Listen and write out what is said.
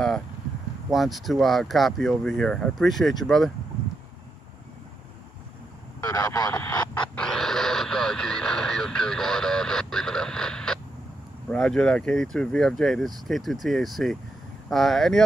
Wants to copy over here. I appreciate you, brother. Have fun. Roger that, KD2VFJ. This is K2TAC. Any